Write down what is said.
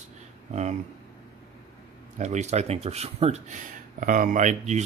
At least I think they're short. I usually